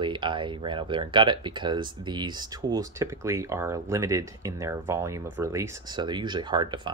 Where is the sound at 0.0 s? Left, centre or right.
Centre.